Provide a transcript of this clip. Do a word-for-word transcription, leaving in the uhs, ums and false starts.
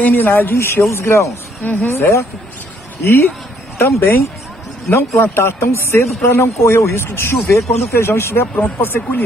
Terminar de encher os grãos, Uhum. certo? E também não plantar tão cedo para não correr o risco de chover quando o feijão estiver pronto para ser colhido.